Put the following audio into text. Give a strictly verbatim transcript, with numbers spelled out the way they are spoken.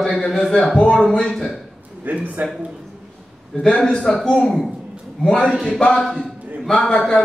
Tengenezea Paul Muite, Dennis Akumu, Mwai Kibaki, Martha.